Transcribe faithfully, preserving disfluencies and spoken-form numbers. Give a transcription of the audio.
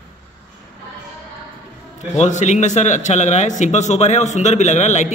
Hall ceiling में sir अच्छा लग रहा है, सिंपल सोबर है और सुंदर भी लग रहा है। लाइटिंग।